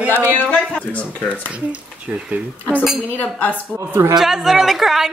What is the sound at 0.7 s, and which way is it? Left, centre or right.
Speech, left.